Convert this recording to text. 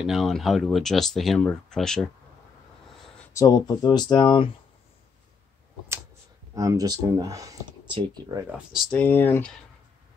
Now on how to adjust the hammer pressure. So we'll put those down. I'm just going to take it right off the stand.